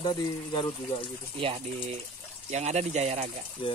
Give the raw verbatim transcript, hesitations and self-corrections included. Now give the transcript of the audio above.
Ada di Garut juga gitu. Iya, di yang ada di Jayaraga. Ya.